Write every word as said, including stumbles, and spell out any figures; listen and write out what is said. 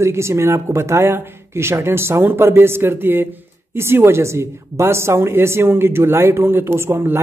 तरीके से मैंने आपको बताया कि short hand sound पर बेस करती है। इसी वजह से बाज़ साउंड ऐसे होंगे जो लाइट होंगे तो उसको हम।